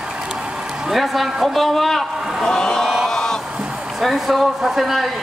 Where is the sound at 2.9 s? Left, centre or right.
Centre.